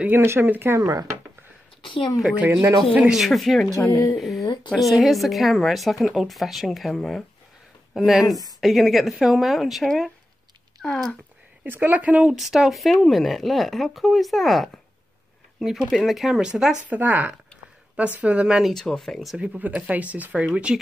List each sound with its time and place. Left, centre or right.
0.0 s speech: right
1.8 s a woman's voice: left
3.1 s speech: centre
3.9 s speech: left
4.2 s a sound: centre
4.7 s speech: centre
10.8 s speech: centre
11.6 s speech: right
12.4 s speech: centre
16.9 s speech: right
18.6 s speech: centre
19.3 s speech: centre